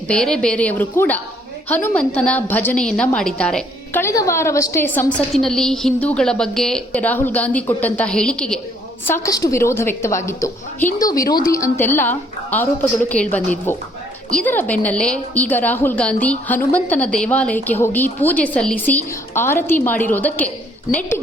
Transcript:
ಬೇರೆ ಬೇರೆಯವರು ಕೂಡ ಹನುಮಂತನ ಭಜನೆಯನ್ನ ಮಾಡಿದ್ದಾರೆ. ಕಳೆದ ವಾರವಷ್ಟೇ ಸಂಸತ್ತಿನಲ್ಲಿ ಹಿಂದೂಗಳ ಬಗ್ಗೆ ರಾಹುಲ್ ಗಾಂಧಿ ಕೊಟ್ಟಂತ ಹೇಳಿಕೆಗೆ ಸಾಕಷ್ಟು ವಿರೋಧ ವ್ಯಕ್ತವಾಗಿತ್ತು. ಹಿಂದೂ ವಿರೋಧಿ ಅಂತೆಲ್ಲ ಆರೋಪಗಳು ಕೇಳಿಬಂದಿದ್ವು. ಇದರ ಬೆನ್ನಲ್ಲೇ ಈಗ ರಾಹುಲ್ ಗಾಂಧಿ ಹನುಮಂತನ ದೇವಾಲಯಕ್ಕೆ ಹೋಗಿ ಪೂಜೆ ಸಲ್ಲಿಸಿ ಆರತಿ ಮಾಡಿರೋದಕ್ಕೆ ನೆಟ್ಟಿಗೆ.